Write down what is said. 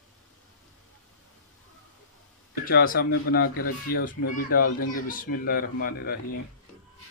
चास हमने बना के रखी है उसमें भी डाल देंगे। बिस्मिल्लाहिर्रहमानिर्रहीम।